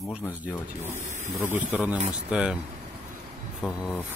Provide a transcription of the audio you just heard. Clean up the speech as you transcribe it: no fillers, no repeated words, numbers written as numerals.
Можно сделать его. С другой стороны мы ставим.